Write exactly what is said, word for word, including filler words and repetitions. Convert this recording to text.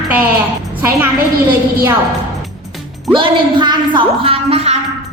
แต่ใช้งานได้ดีเลยทีเดียว เบอร์ หนึ่งพัน สองพัน นะคะ